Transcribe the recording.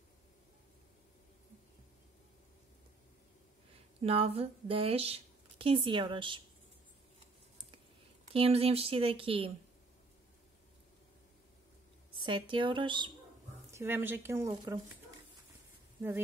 9, 10, 15 euros. Tínhamos investido aqui 7 euros, tivemos aqui um lucro de